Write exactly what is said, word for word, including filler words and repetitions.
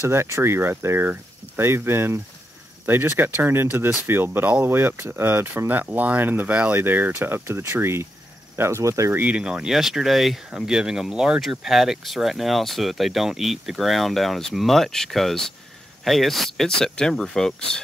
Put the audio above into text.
To that tree right there, they've been, they just got turned into this field, but all the way up to, uh, from that line in the valley there to up to the tree, that was what they were eating on yesterday. I'm giving them larger paddocks right now so that they don't eat the ground down as much, 'cause, hey, it's, it's September, folks.